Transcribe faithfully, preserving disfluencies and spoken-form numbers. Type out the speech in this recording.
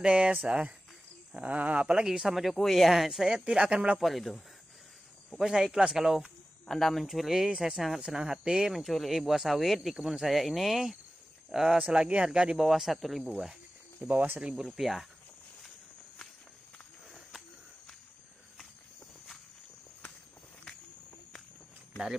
Kades, uh, uh, apalagi sama Jokowi ya, saya tidak akan melapor itu. Pokoknya saya ikhlas kalau Anda mencuri, saya sangat senang hati mencuri buah sawit di kebun saya ini, uh, selagi harga di bawah satu ribu, eh, di bawah seribu rupiah. Dari